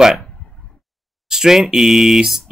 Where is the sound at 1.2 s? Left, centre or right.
Centre.